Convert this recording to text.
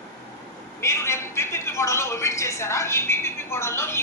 మీరు రేపు పీపీపీ మోడల్లో ఒమిట్ చేశారా? ఈ పీపీపీ మోడల్లో ఈ